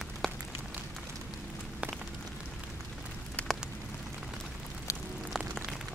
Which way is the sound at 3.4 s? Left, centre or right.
Left.